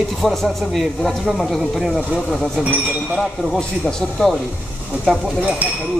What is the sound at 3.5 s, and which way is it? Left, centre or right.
Speech, centre.